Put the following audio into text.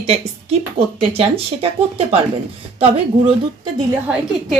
এটা স্কিপ করতে চান সেটা করতে পারবেন, তবে গুঁড়ো দুধটা দিলে হয় কি।